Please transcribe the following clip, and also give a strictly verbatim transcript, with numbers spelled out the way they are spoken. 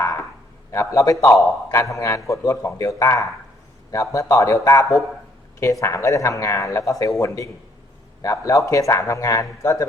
นะครับเราไปต่อการทำงานขดลวดของเดลต้า นะครับเมื่อต่อเดลต้าปุ๊บ เค สาม ก็จะทำงานแล้วก็ self holding นะครับแล้ว เค สาม ทำงานก็จะ